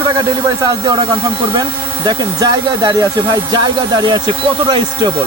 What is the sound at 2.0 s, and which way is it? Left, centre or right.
Speech, right.